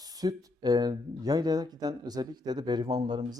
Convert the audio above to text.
Süt, yaylaya giden özellikle de berivanlarımızı.